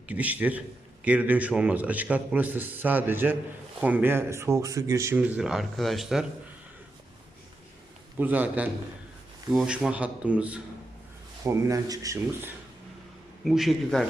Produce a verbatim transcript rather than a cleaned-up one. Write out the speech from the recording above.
Gidiştir. Geri dönüş olmaz. Açık hat burası sadece kombiye soğuk su girişimizdir arkadaşlar. Bu zaten yoğuşma hattımız, kombinen çıkışımız. Bu şekilde.